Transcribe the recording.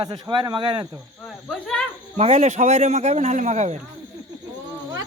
আছে, সবাই মাগায় না তো, মাগাইলে সবাই মাগাবে, নাহলে মাগাবে না।